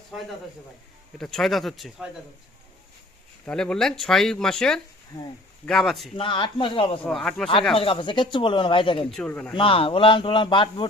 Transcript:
6 দাঁত হচ্ছে ভাই। এটা 6 দাঁত হচ্ছে। 6 দাঁত হচ্ছে। তাহলে বললেন 6 মাসের হ্যাঁ। গাব আছে। না, 8 মাস গাব আছে। ও, 8 মাসের 8 মাস গাব আছে, কিচ্ছু বলবো না ভাই, দেখেন। কিচ্ছু বলবে না। না, ওলান টোলান বাট বুট।